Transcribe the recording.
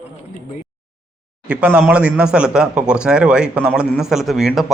ഇപ്പം നമ്മൾ നിന്ന സ്ഥലത്ത്, ഇപ്പം കുറച്ച് നേരമായി, ഇപ്പം നമ്മൾ നിന്ന സ്ഥലത്ത് വീണ്ടും.